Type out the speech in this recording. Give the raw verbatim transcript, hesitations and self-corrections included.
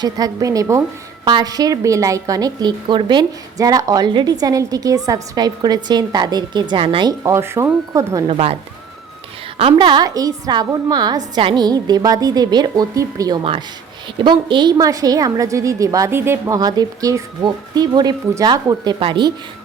থাকবেন এবং পাশের বেল আইকনে ক্লিক করবেন। যারা অলরেডি চ্যানেলটিকে সাবস্ক্রাইব করেছেন তাদেরকে জানাই অসংখ্য ধন্যবাদ। আমরা এই শ্রাবণ মাস জানি দেবাদিদেবের অতি প্রিয় মাস এবং এই মাসে আমরা যদি দেবাদিদেব মহাদেবকে ভক্তি ভরে পূজা করতে পারি।